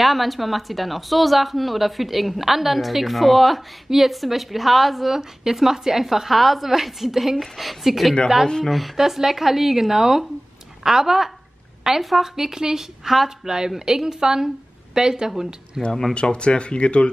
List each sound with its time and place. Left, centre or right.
0.0 s a woman's voice: centre
12.4 s a woman's voice: centre
15.9 s speech: centre
16.2 s speech: left